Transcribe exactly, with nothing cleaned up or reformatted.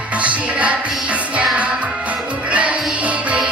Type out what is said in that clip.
Щира пісня України.